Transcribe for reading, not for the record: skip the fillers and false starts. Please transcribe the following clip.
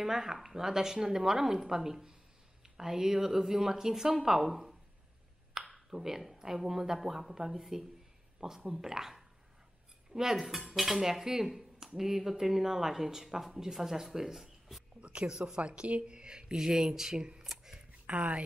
Mais rápido. A da China demora muito pra vir. Aí eu vi uma aqui em São Paulo. Tô vendo. Aí eu vou mandar pro Rafa pra ver se posso comprar. Não é isso? Vou comer aqui e vou terminar lá, gente, de fazer as coisas. Coloquei o sofá aqui. E, gente, ai.